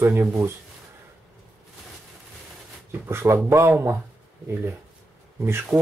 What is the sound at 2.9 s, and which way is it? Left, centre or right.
Speech, right.